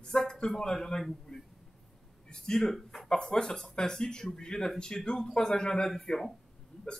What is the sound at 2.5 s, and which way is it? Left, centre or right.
Speech, centre.